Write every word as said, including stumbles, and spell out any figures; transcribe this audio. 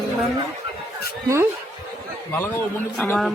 হুম। ভালো কাপড়, মণিপুরি। আমার।